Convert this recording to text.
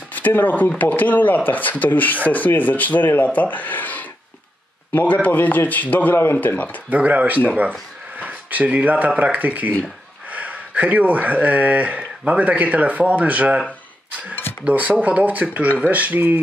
W tym roku, po tylu latach, co to już stosuję ze 4 lata, mogę powiedzieć, dograłem temat. Dograłeś temat. Czyli lata praktyki. Heniu, mamy takie telefony, że no, są hodowcy, którzy weszli